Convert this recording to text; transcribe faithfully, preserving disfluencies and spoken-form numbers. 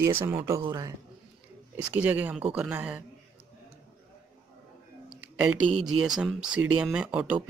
G S M auto हो रहा है। इसकी जगह हमको करना है L T E G S M C D M A auto.